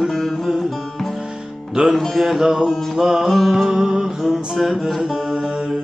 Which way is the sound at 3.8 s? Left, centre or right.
Centre.